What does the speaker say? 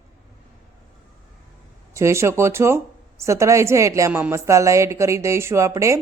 જોઈ શકો છો, સતળાઈ જાય એટલે આમાં મસાલા એડ કરી દઈશું આપણે.